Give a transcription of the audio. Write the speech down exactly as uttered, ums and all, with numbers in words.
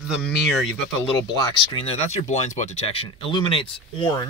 The mirror, you've got the little black screen there. That's your blind spot detection. Illuminates orange.